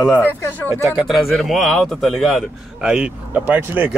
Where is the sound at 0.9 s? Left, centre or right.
Centre.